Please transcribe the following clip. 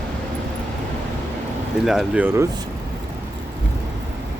İlerliyoruz.